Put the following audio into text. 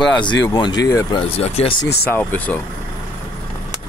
Brasil, bom dia, Brasil. Aqui é Sinsal, pessoal.